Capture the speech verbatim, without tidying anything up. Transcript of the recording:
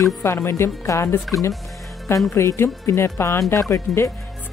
Cube ഫാർമെൻറ്റും കാറിന്റെ സ്കിന്നും gun ക്രേറ്റും പിന്നെ Panda പെട്ടിന്റെ.